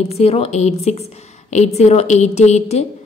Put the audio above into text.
8086, 8088.